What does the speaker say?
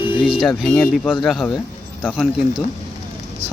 ব্রিজটা ভেঙে বিপদটা হবে তখন কিন্তু।